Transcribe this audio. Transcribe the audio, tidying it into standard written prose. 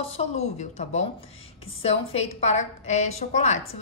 Solúvel, tá bom? Que são feitos para chocolate. Se